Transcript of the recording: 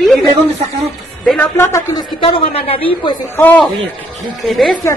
¿Y de dónde sacaron? De la plata que les quitaron a Manabí, pues, hijo. Oye, qué bestia.